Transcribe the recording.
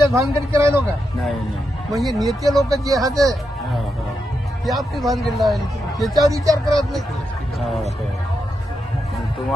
भानगड करायलो का? नाही नाही. मग हे नेते लोक जे हाते हा हा ते आपली भानगड लावायला, त्याच्यावर विचार करत नाही. हा, हा. मग तुम्हाला.